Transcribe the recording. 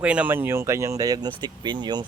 Okay naman yung kanyang diagnostic pin, yung